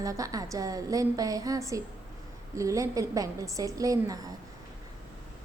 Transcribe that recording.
แล้วก็อาจจะเล่นไป 50 หรือเล่นเป็นแบ่งเป็นเซตเล่นนะคะ